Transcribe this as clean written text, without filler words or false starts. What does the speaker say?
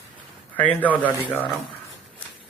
ஐந்தாவது அதிகாரம்.